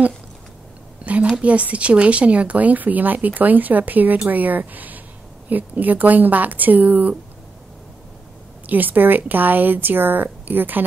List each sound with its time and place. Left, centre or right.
1.2 s speech: right
8.6 s speech: right